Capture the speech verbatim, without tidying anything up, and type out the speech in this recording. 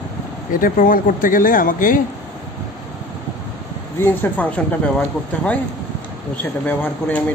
এটা প্রমাণ করতে গেলে আমাকে গ্রিনসের ফাংশনটা ব্যবহার করতে হয়। তো সেটা ব্যবহার করে আমি।